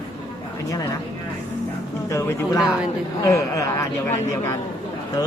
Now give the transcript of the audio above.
อันนี้อะไรนะ Interventricular เออเอออ่ะเดียวกันเดียวกัน